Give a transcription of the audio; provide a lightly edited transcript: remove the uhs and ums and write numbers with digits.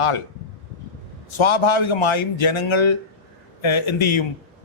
സ്വാഭാവികമായും ജനങ്ങൾ എന്ത് ചെയ്യും?